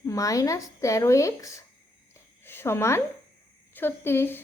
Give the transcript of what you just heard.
Minus 13 x সমান 36।